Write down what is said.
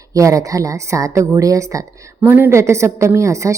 या रथाला 7 घोडे असतात, म्हणून रथसप्तमी असा.